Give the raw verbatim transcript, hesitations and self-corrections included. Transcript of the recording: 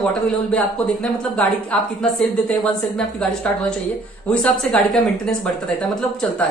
Water level भी आपको देखना है, मतलब गाड़ी आप कितना सेल्फ देते हैं, वन सेल्फ में आपकी गाड़ी स्टार्ट होना चाहिए, वो हिसाब से गाड़ी का मेंटेनेंस बढ़ता रहता है, मतलब चलता है।